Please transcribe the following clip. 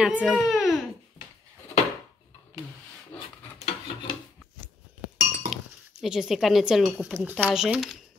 Deci este carnețelul cu punctaje.